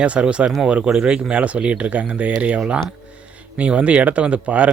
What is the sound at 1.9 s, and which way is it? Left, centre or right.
Speech, right.